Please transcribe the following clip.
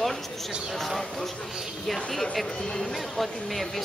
Όλους τους εκπροσώπους, γιατί εκτιμούμε ότι με